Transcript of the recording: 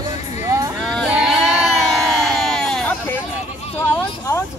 Yeah. Okay. So I want to.